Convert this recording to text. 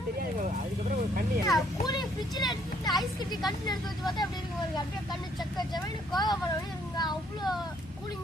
அதுக்கப்புறம் கண்ணு கூலிங் ஃப்ரிட்ஜில் எடுத்து இந்த ஐஸ் கட்டி கண்ணில் எடுத்து வச்சு பார்த்தா எப்படி இருக்கும் பாருங்க. அப்படியே கண்ணு சக்க செவன்னு கோவப்பட இருக்குங்க. அவ்வளோ கூலிங்.